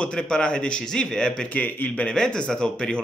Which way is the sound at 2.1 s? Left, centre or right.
Centre.